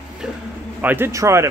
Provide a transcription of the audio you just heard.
I did try it at